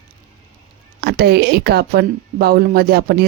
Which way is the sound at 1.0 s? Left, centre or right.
Right.